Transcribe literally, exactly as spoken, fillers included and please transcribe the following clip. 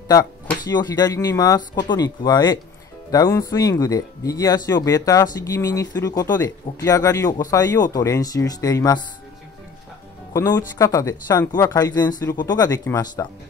た腰を左に回すことに加え、ダウンスイングで右足をベタ足気味にすることで起き上がりを抑えようと練習しています。この打ち方でシャンクは改善することができました。